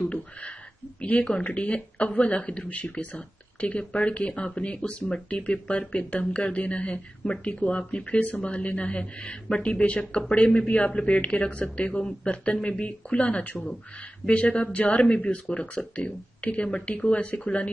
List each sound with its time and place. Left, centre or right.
1.3 s speech: left
2.7 s speech: left